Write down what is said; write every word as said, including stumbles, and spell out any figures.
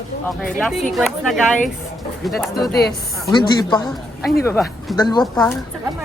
Okay, last sequence na, guys. Let's do this. Oh, hindi pa. Ay, hindi ba ba? Dalawa pa.